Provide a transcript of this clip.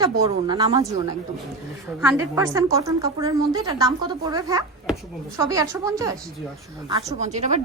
বড় না, নামাজিও না, একদম 100% কটন কাপড়ের মধ্যে। এটার দাম কত পড়বে ভাইয়া? সবই 850? জি, 850। 850। এটা আবার।